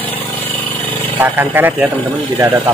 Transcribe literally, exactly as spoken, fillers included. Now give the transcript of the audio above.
Pakan pelet ya teman-teman, tidak ada.